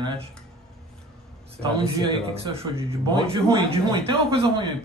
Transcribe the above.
Tá um dia aí, o que você achou de bom e de ruim? De ruim, tem uma coisa ruim aí.